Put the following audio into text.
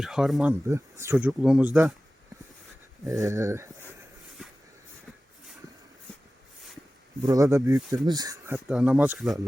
Harmandı. Çocukluğumuzda buralarda büyüklerimiz hatta namaz kılarlar.